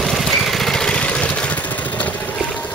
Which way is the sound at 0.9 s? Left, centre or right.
Left.